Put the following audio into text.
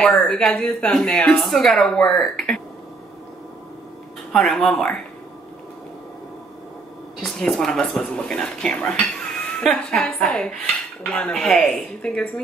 Work. We gotta do the thumbnail. We still gotta work. Hold on, one more. Just in case one of us wasn't looking at the camera. What you trying to say? One of us. Hey. You think it's me?